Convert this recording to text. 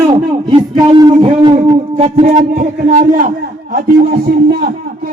हिसकावून घेऊन कचऱ्यात फेकणाऱ्या आदिवासींना.